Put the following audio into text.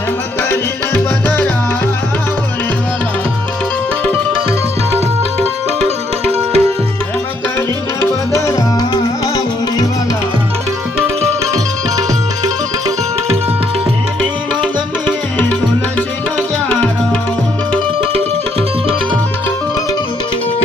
એમ કરીને પધરાવો રે વાલા, એમ કરીને પધરાવો રે વાલા. એની મોગનીએ તુલસીનો ક્યારો.